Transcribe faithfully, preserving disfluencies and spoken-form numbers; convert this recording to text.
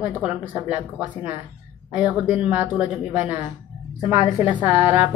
Kwento ko lang to sa vlog ko kasi nga ayoko din matulad yung iba na sumali sila sa raffle.